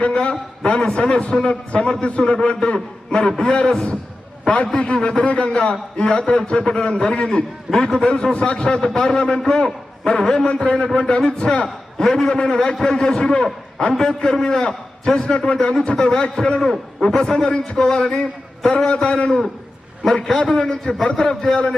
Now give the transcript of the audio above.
దాన్ని సమర్థిస్తున్నటువంటి మరి బీఆర్ఎస్ పార్టీకి వ్యతిరేకంగా ఈ యాత్రలు చేపట్టడం జరిగింది. మీకు తెలుసు, సాక్షాత్ పార్లమెంట్ లో మరి హోంమంత్రి అయినటువంటి అమిత్ షా ఏ విధమైన వ్యాఖ్యలు చేసిరో, అంబేద్కర్ మీద చేసినటువంటి అనుచిత వ్యాఖ్యలను ఉపసంహరించుకోవాలని, తర్వాత ఆయనను మరి క్యాబినెట్ నుంచి బర్తరఫ్ చేయాలని.